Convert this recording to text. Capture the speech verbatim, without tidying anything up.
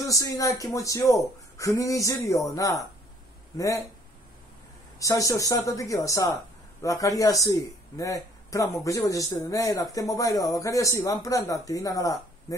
粋な気持ちを踏みにじるような、ね、最初スタート時はさ、分かりやすい、ね、プランもぐちゃぐちゃしてるね、楽天モバイルは分かりやすいワンプランだって言いながら、ね。